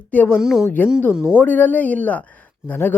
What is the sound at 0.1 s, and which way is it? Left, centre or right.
Speech, left.